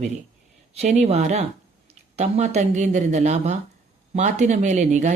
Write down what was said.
ಶನಿವಾರ ತಮ್ಮ ತಂಗಿಯಂದಿರಿಂದ ಲಾಭ, ಮಾತಿನ ಮೇಲೆ ನಿಗಾ.